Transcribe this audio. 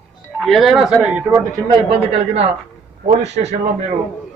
ఏదైనా సరే ఎటువంటి చిన్న ఇబ్బంది కలిగినా పోలీస్ స్టేషన్లో మీరు.